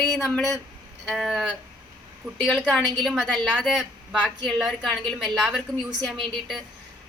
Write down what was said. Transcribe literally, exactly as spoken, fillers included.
നമ്മൾ കുട്ടികൾക്കാണെങ്കിലും അതല്ലാതെ ബാക്കിയുള്ളവർക്കാണെങ്കിലും എല്ലാവർക്കും യൂസ് ചെയ്യാൻ വേണ്ടിയിട്ട്.